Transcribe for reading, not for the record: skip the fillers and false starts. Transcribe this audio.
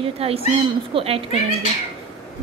जो था इसमें हम उसको ऐड करेंगे।